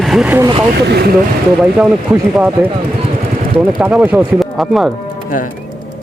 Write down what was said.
গুরুত্বপূর্ণ কাগজপত্র ছিল, তো ভাইটা অনেক খুশি পাওয়াতে, তো অনেক টাকা পয়সাও ছিল আপনার। হ্যাঁ।